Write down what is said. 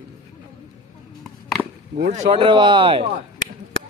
Good shot রে ভাই।